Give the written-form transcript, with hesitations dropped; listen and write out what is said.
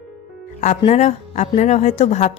আপনারা হয়তো।